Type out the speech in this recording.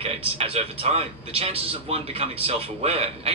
As over time, the chances of one becoming self-aware.